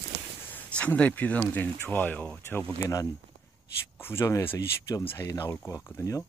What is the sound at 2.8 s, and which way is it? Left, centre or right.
Speech, left.